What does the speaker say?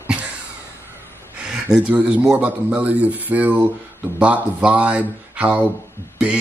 It's more about the melody, the feel, the bop, the vibe, how big.